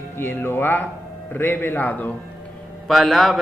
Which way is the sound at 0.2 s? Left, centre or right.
Left.